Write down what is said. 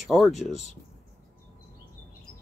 Charges.